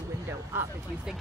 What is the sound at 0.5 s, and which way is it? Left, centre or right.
Speech, right.